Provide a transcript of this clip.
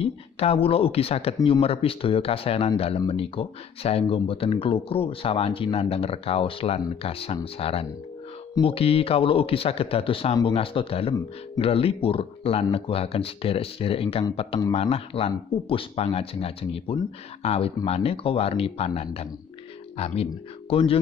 Kawula ugi saged nyumerepi sedaya kasaenan dalem menika saengga boten klokro sawanci nandhang rekaos lan kasangsaran. Mugi kawula ugi saged dados sambung asta dalem nglelipur lan neguhaken sederek-sederek ingkang peteng manah lan pupus pangajeng-ajengipun awit maneka warni panandhang. Amin. Kunjung.